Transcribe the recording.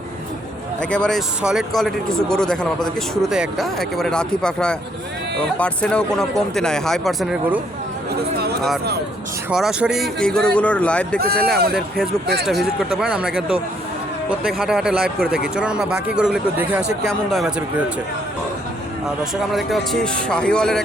একেবারে সলিড কোয়ালিটির কিছু গরু দেখালাম আপনাদেরকে। শুরুতে একটা একেবারে রাথি পাখরা এবং পার্সেন্টেও কোনো কমতে নাই, হাই পার্সেন্টের গরু। আর সরাসরি এই গরুগুলোর লাইভ দেখতে চাইলে আমাদের ফেসবুক পেজটা ভিজিট করতে পারেন। আমরা কিন্তু প্রত্যেক হাটে হাটে লাইভ করে থাকি। চলুন আমরা বাকি গরুগুলো একটু দেখে আসি কেমন দামে বেচা বিক্রি হচ্ছে। দর্শক, আমরা দেখতে পাচ্ছি শাহিওয়ালের।